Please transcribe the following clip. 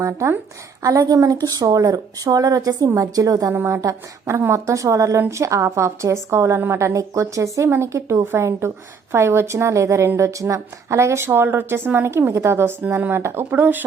అలాగే మనకి షోల్డర్ వచ్చేసి మధ్యలోది అనమాట. మనకు మొత్తం షోల్డర్లో నుంచి హాఫ్ హాఫ్ చేసుకోవాలన్నమాట. నెక్ వచ్చేసి మనకి 2.5 వచ్చినా లేదా 2 వచ్చినా, అలాగే షోల్డర్ వచ్చేసి మనకి మిగతాది వస్తుంది అనమాట. ఇప్పుడు.